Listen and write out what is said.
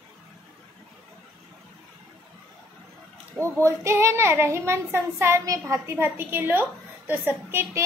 वो बोलते हैं ना, रहीमन संसार में भांति भांति के लोग, तो सबके।